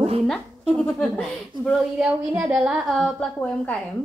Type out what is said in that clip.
Rina. Beliau ini adalah pelaku UMKM.